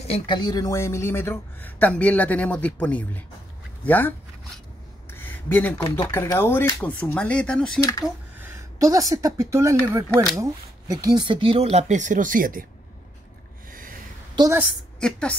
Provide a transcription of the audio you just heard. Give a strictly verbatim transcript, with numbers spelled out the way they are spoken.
En calibre nueve milímetros también la tenemos disponible, ¿ya? Vienen con dos cargadores, con sus maletas, ¿no es cierto? Todas estas pistolas, les recuerdo, de quince tiros, la P cero siete. Todas estas